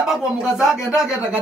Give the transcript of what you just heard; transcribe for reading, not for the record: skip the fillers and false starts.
Amba kuamũka saa 9 aketa.